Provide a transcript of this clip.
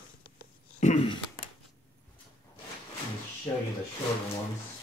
Let me show you the shorter ones.